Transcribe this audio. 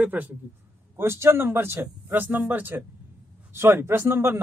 प्रश्न की question number 6, प्रश्न नंबर 6, सॉरी प्रश्न नंबर 9।